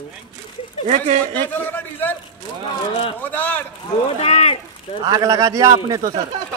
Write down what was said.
एक एक आग लगा दिया आपने तो सर।